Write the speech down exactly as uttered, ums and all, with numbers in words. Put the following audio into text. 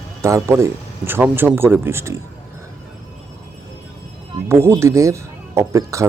তারপরে ঝমঝম করে বৃষ্টি। বহুদিনের অপেক্ষার।